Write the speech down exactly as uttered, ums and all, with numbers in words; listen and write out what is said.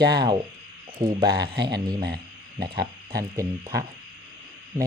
จ้าครูบาให้อันนี้มานะครับ ท่านเป็นพระ แม่